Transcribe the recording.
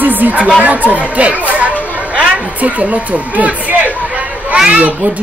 You to a lot of dirt. You take a lot of dirt in your body.